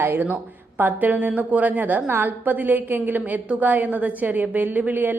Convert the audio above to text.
10-ൽ നിന്ന് കുറഞ്ഞത് 40-ലേക്കെങ്കിലും എത്തുക എന്നത് ചെറിയ വെല്ലുവിളിയല്ല.